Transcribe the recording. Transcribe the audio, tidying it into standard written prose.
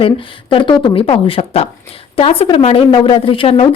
तर तो तुम्ही पाहू शकता. त्याचप्रमाणे नवरात्रीच्या 9